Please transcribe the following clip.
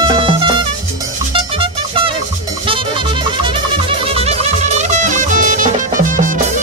(no speech)